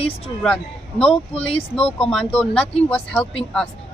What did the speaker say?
To run. No police, no commando, nothing was helping us.